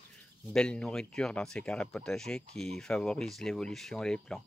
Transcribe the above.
Une belle nourriture dans ces carrés potagers qui favorise l'évolution des plants.